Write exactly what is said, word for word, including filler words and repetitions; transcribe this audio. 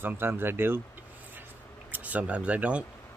Sometimes I do. Sometimes I don't.